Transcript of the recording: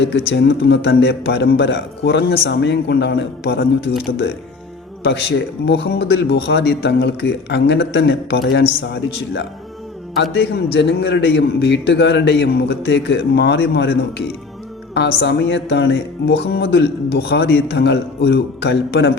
ചെന്നെത്തുന്ന തന്റെ പരമ്പര കുറഞ്ഞ സമയം കൊണ്ടാണ് പറഞ്ഞു തീർത്തത്. പക്ഷേ മുഹമ്മദുൽ ബുഖാരി തങ്ങൾക്ക് അങ്ങനെ തന്നെ പറയാൻ സാധിച്ചില്ല. അദ്ദേഹം ജനങ്ങളുടെയും വീട്ടുകാരുടെയും മുഖത്തേക്ക് മാറി മാറി നോക്കി. ആ സമയത്താണ് മുഹമ്മദുൽ ബുഖാരി തങ്ങൾ ഒരു കൽപ്പന.